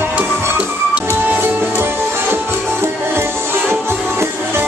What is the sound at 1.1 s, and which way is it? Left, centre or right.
Music, right.